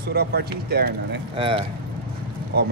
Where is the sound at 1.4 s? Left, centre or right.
Centre.